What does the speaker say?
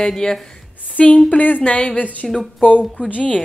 Simples, né? Investindo pouco dinheiro.